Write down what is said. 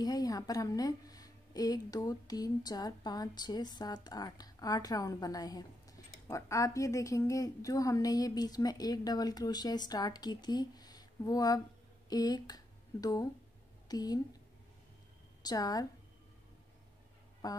है। यहाँ पर हमने 1 2 3 4 5 6 7 8 8 राउंड बनाए हैं। और आप ये देखेंगे जो हमने ये बीच में एक double crochet start की थी वो अब 1 2 3 4 5।